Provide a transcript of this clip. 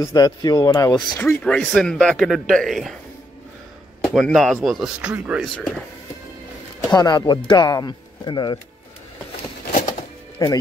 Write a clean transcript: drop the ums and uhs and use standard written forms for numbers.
Used that fuel when I was street racing back in the day. When Nozz was a street racer. Hung out with Dom in a